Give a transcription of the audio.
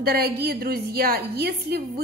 Дорогие друзья, если вы